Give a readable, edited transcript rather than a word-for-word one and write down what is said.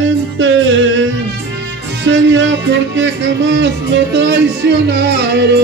Sería porque jamás lo traicionaron.